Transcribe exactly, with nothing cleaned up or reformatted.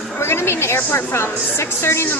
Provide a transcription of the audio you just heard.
We're gonna be in the airport from six thirty in the